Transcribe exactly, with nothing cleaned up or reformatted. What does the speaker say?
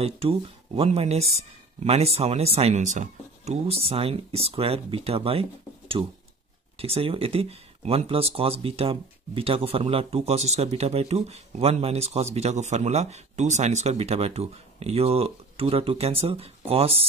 Two one minus minus छ भने sign हुन्छ two sine square beta by two ठिक छ यो यति one plus cos beta बिटाको formula two cos square beta by two one minus cos बिटाको formula two sine square beta by two yo to raw to cancel cos.